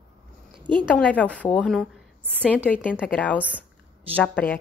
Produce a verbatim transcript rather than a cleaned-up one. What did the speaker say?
E então leve ao forno cento e oitenta graus, já pré.